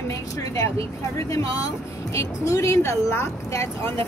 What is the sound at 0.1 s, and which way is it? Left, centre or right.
Speech, left.